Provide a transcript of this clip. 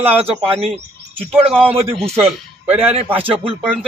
तलावाचं पाणी चितोड गावामध्ये घुसल, पर्यायाने फाशापूलपर्यंत.